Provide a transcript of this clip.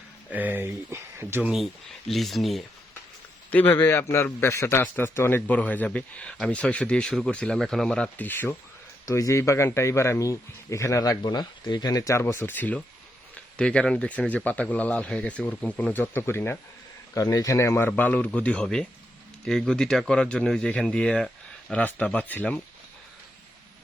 এই জমি লিজ নিয়ে। তো এইভাবে আপনার ব্যবসাটা আস্তে আস্তে অনেক বড় হয়ে যাবে। আমি 600 দিয়ে শুরু করছিলাম, এখন আমার 3800। তো এই যে এই বাগানটা এবার আমি এখানে আর রাখবো না। তো এখানে 4 বছর ছিল, তো এই কারণে দেখছেন যে পাতাগুলো লাল হয়ে গেছে, ওরকম কোনো যত্ন করি না, কারণ এখানে আমার বালুর গদি হবে। তো এই গদিটা করার জন্য ওই যে এখান দিয়ে রাস্তা বাঁধছিলাম।